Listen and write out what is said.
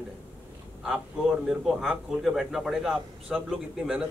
है। आपको और मेरे को आंख खोल के बैठना पड़ेगा। आप सब लोग इतनी मेहनत।